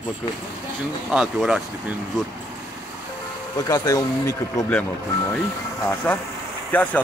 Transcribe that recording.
Văd că și în alte orașe de prin jur. Văd că asta e o mică problemă cu noi, așa. Chiar și.